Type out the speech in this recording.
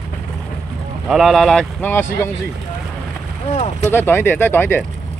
来来来来，让它吸空气。这再短一点，再短一点。